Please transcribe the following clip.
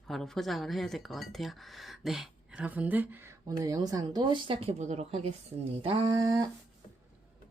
바로 포장을 해야 될 것 같아요. 네, 여러분들 오늘 영상도 시작해 보도록 하겠습니다.